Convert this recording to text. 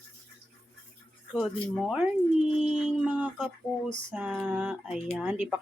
Good morning, mga kapusa. Ayan, di pa.